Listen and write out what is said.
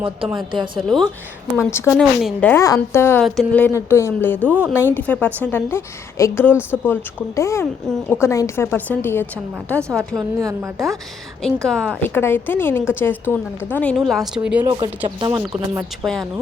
మొత్తం అయితే అసలు మంచిగానే ఉండిండే, అంత తినలేనట్టు ఏం లేదు. 95% అంటే ఎగ్ రోల్స్తో పోల్చుకుంటే ఒక 95% ఇవ్వచ్చు అనమాట. సో అట్లా ఉంది అనమాట. ఇంకా ఇక్కడైతే నేను ఇంకా చేస్తూ ఉన్నాను కదా, నేను లాస్ట్ వీడియోలో ఒకటి చెప్దాం అనుకున్నాను, మర్చిపోయాను.